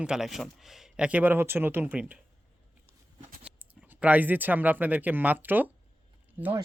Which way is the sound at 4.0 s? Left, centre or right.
Right.